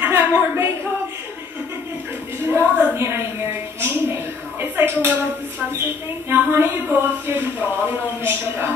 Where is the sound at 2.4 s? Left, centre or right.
Right.